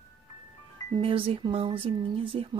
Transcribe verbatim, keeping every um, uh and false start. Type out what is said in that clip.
Meus irmãos e minhas irmãs.